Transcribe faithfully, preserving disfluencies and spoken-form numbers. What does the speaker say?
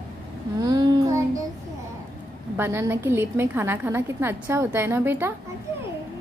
हम्म, बनाना की लिप में खाना खाना कितना अच्छा होता है ना बेटा।